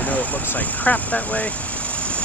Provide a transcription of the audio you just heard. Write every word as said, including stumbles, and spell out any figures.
I know it looks like crap that way.